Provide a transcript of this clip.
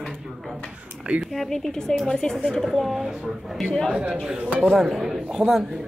You have anything to say? You want to say something to the vlog? Hold on. Hold on.